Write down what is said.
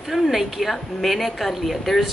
Film नहीं किया, मैंने कर लिया. There's